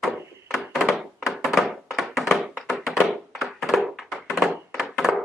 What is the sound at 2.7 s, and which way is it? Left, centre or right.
Thunk, centre.